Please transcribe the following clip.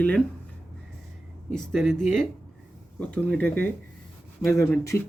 দিলেন ইস্তারি দিয়ে প্রথমে এটাকে মেজারমেন্ট ঠিক।